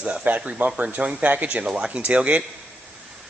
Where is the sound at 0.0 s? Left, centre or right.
Right.